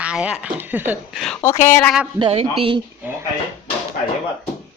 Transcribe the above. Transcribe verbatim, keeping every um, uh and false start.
ายอะ โอเคนะครับ เดี๋ยวตี อ๋อไก่บอกไก่ว่า